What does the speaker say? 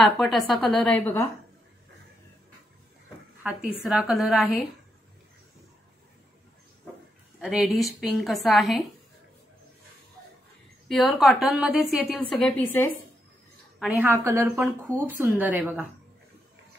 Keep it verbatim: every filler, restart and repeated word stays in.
काळपट असा कलर आहे बघा. हा तिसरा कलर आहे, रेडिश पिंक असा आहे. प्युअर कॉटन मध्येच येतील सगळे पीसेस. आणि हा कलर पण खूप सुंदर आहे बघा.